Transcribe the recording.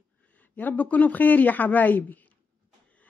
يا رب تكونوا بخير يا حبايبي.